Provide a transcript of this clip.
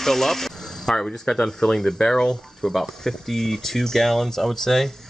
Fill up. All right, we just got done filling the barrel to about 52 gallons, I would say.